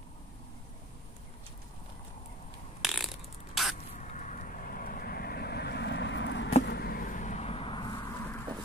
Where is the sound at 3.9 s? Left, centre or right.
Left.